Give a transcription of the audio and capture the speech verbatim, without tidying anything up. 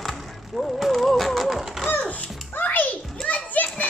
Whoa, whoa, whoa, whoa, whoa. Oh, oi, you're.